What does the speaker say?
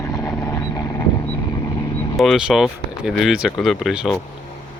Йшов і дивіться, куди прийшов.